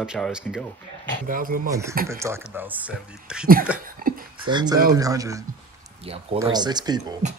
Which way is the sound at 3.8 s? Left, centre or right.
Right.